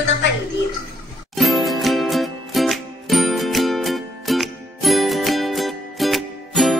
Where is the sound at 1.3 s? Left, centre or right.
Centre.